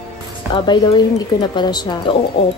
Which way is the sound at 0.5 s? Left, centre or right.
Centre.